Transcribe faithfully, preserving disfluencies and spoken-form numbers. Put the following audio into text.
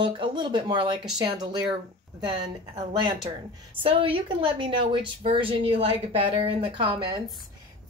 Look a little bit more like a chandelier than a lantern. So you can let me know which version you like better in the comments.